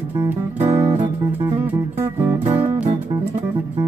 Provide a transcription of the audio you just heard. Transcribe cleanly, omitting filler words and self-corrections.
(no speech)